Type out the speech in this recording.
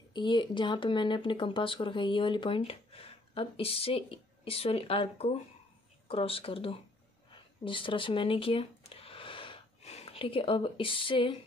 ये जहाँ पे मैंने अपने कंपास को रखा है ये वाली पॉइंट, अब इससे इस वाली आर्क को क्रॉस कर दो जिस तरह से मैंने किया, ठीक है। अब इससे